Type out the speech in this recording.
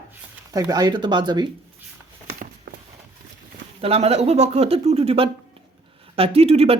থাকবে, আর এটা তো বাদ যাবেই। তাহলে আমরা উভয় পক্ষ হতে two to the power t to the power.